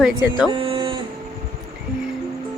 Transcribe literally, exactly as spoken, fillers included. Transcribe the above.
হয়ে যেত।